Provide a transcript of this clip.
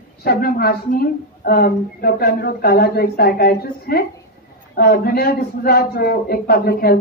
Shabnam Hashmi, doctor Anirudh काला जो एक साइकाइट्रिस्ट हैं, ब्रिनेल डिसूजा जो एक पब्लिक हेल्थ।